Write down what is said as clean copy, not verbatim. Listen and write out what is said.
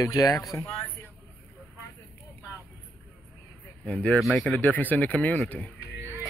Of Jackson. And they're making a difference in the community.